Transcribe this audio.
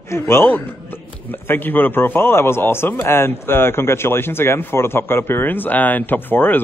Well, thank you for the profile. That was awesome. And congratulations again for the Top Cut appearance and top 4 as